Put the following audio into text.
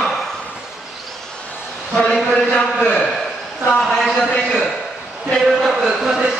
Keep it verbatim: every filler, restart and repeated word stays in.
トリプルジャンプ。さあ林田選手、テールトップ、そして。